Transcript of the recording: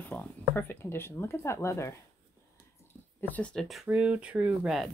Perfect condition. Look at that leather. It's just a true, true red.